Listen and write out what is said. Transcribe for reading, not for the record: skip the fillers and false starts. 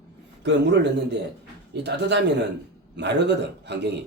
그 물을 넣는데 이 따뜻하면은 마르거든, 환경이.